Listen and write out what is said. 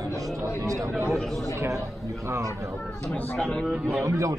You can't. Oh, okay. Let me double.